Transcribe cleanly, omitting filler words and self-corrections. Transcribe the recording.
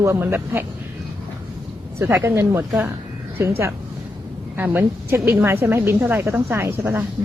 เหมือนแบบให้ สุดท้ายก็เงินหมดก็ถึงจะ เหมือนเช็คบิลมาใช่ไหมบิลเท่าไหร่ก็ต้องจ่ายใช่ปะล่ะ